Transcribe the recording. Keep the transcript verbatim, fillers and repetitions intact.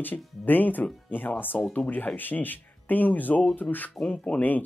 Dentro, em relação ao tubo de raio-x, tem os outros componentes.